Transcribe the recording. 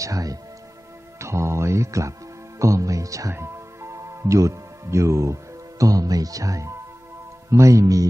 ใช่ ถอยกลับก็ไม่ใช่ หยุดอยู่ก็ไม่ใช่ ไม่มี